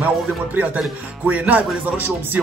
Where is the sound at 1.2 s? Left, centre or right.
Right.